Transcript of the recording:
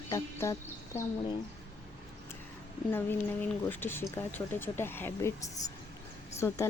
टाकतात. त्यामुळे नवीन नवीन गोष्टी शिका, छोटे छोटे हॅबिट्स स्वतः.